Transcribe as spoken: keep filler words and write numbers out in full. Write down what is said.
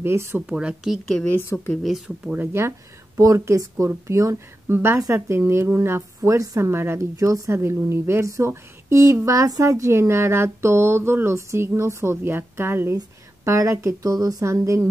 Beso por aquí, que beso, que beso por allá, porque Escorpión, vas a tener una fuerza maravillosa del universo y vas a llenar a todos los signos zodiacales para que todos anden.